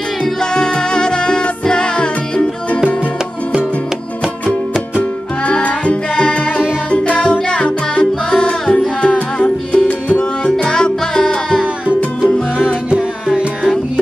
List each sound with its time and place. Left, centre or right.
0.2 s music: centre
5.4 s music: left
12.3 s music: left